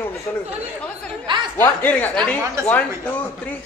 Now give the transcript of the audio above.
ஒண்ணு சொல்லுங்க. ஒன், இருங்க, ரெடி, 1 2 3.